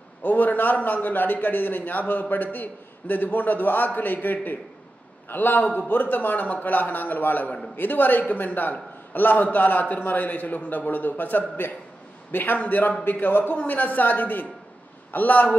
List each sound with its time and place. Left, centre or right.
0.2 s a man's voice: left